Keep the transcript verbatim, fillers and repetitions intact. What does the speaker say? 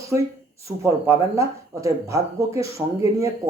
অবশ্যই সুফল পাবেন না। অতএব ভাগ্যকে সঙ্গে নিয়ে।